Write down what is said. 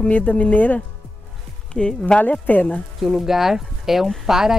Comida mineira que vale a pena. Que o lugar é um paraíso.